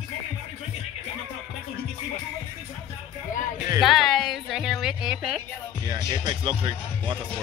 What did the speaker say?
Hey, guys, we're here with Apex. Yeah, Apex Luxury Water Sports.